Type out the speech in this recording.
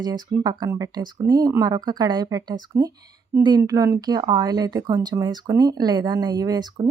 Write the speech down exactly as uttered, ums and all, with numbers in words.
చేసుకుని పక్కన పెట్టేసుకుని, మరొక కడాయి పెట్టేసుకుని దీంట్లోనికి ఆయిల్ అయితే కొంచెం వేసుకుని లేదా నెయ్యి వేసుకుని.